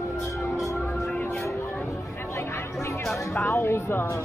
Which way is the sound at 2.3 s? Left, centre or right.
Left.